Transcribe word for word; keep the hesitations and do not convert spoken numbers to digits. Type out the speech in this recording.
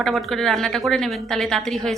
ফটাফট করে রান্নাটা করে নেবেন, তাহলে তাড়াতাড়ি হয়ে।